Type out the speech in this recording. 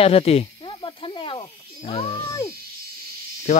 ວເທື່ອຕິ? ບໍ່ທັນແລ້ວ. ຖືວ່